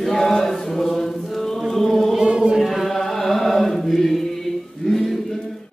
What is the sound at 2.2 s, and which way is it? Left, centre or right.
Chant, right.